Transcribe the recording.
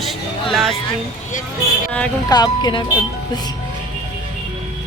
Last দিন এখন cup কেনা।